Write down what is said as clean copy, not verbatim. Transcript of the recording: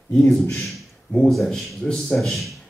Jézus, Mózes, az összes